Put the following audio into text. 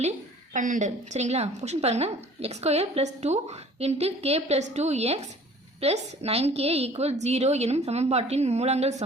12. சரிங்களா? கொஷின் பாருங்கள். X square plus 2 into k plus 2 x plus 9 k equal 0 எனும் சமன்பாட்டின் மூலங்கள்.